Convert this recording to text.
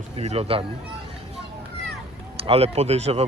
Z tymi lodami. Ale podejrzewam,